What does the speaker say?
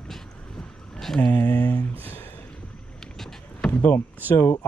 And boom. So